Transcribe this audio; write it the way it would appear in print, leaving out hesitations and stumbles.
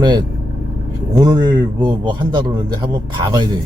오늘 뭐 한다 그러는데 한번 봐봐야 돼.